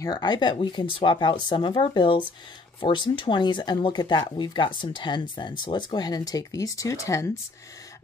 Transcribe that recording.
Here, I bet we can swap out some of our bills for some 20s, and look at that, we've got some 10s then. So let's go ahead and take these two 10s.